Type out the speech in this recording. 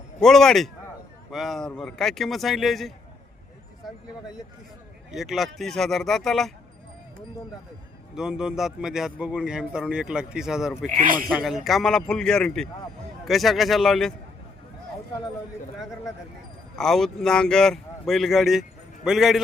कोळवाडी. बर बर. काय किंमत सांगितली याची? सांगितले बघा 31. 1,30,000. दाताला? दोन दोन दात. दोन दोन दात मध्ये हात बघून घ्या मित्रांनो. 1,30,000 रुपये किंमत सांगायला. कामाला फुल गॅरंटी. कशा कशा लावले? अवताला लावली, नांगरला धरले. आऊत, नांगर, बैलगाडी. बैलगाडी.